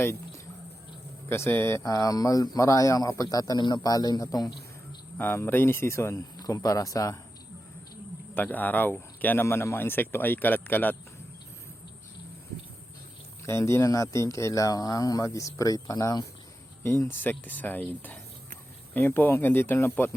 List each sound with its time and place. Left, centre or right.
0.0 s a sound: left
1.3 s speech: left
5.1 s speech: left
8.4 s speech: left
13.4 s speech: left
16.8 s speech: left
17.2 s speech: left